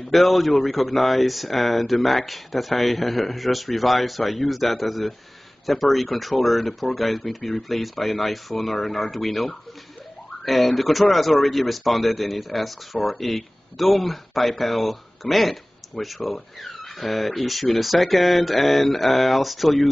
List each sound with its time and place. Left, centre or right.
0.1 s speech: centre